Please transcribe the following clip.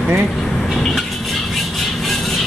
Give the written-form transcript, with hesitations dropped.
Okay.